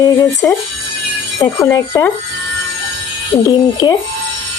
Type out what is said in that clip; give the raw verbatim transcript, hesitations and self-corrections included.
হয়ে গেছে। এখন একটা ডিমকে।